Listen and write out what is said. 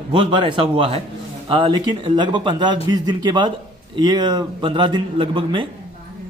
बहुत बार ऐसा हुआ है, लेकिन लगभग 15-20 दिन के बाद ये 15 दिन लगभग में।